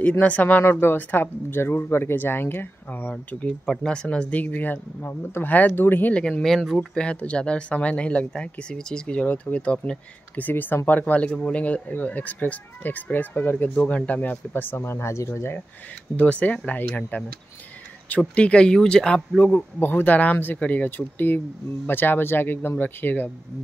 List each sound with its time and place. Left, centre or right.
0.2 s speech: left
3.8 s speech: centre; by 6.1 s left
6.4 s speech: centre
7.0 s speech: centre
9.2 s speech: left
10.4 s speech: left
14.5 s speech: left
16.2 s speech: left
18.2 s speech: centre
19.4 s speech: left